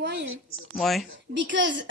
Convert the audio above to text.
Why? Why? Because.